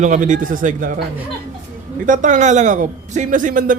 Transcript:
Lang kami dito sa seg nakaraan eh. Nagtataka nga lang ako. Same na same ang damit.